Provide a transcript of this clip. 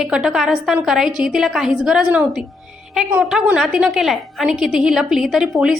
कटकारस्थान करायची तिला काहीच गरज नव्हती. एक मोठा गुन्हा तिनं केलाय आणि कितीही लपली तरी पोलीस.